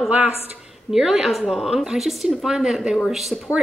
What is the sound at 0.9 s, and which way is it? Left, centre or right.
A woman's voice, centre.